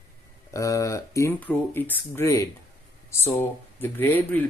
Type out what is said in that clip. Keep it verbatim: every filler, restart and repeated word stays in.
uh, improve its grade. So the grade will